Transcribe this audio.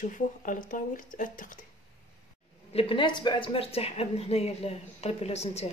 شوفوه على طاولة التقديم. البنات بعد ما ارتاح عندنا هنايا القلب اللوز نتاعنا.